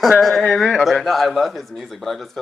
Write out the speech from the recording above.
Baby. Okay. But no, I love his music, but I just feel